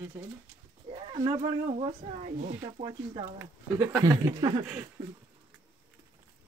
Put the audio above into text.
छैन। ए नपड्काउ होस्, यति त पछि त होला।